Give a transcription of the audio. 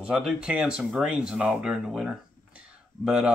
I do can some greens and all during the winter, but